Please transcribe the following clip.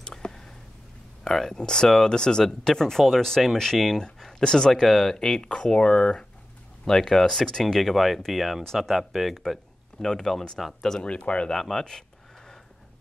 All right, so this is a different folder, same machine. This is like a 8-core, like a 16 gigabyte VM. It's not that big, but node development's doesn't require that much.